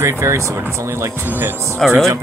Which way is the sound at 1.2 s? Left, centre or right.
Right.